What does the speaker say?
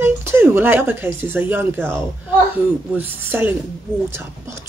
They do. Like other cases, a young girl who was selling water,